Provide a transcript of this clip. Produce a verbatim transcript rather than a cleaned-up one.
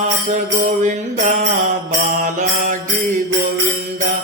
Govinda Balaji Govinda.